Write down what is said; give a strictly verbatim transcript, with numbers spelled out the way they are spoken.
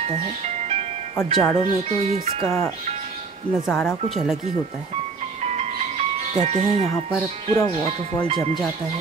है और जाड़ों में तो ये इसका नज़ारा कुछ अलग ही होता है। कहते हैं यहाँ पर पूरा वाटरफॉल जम जाता है।